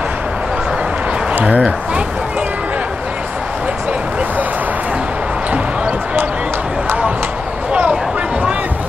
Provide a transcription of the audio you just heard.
There.